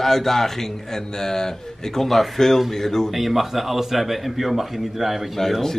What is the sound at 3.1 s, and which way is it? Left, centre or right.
A man's voice, centre.